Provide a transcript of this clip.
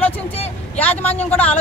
ఆలోచించి యాజమాన్యం కూడా.